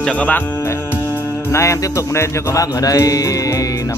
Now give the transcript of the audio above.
Chào các bác. Đấy. Nay em tiếp tục lên cho các bác ở đây là.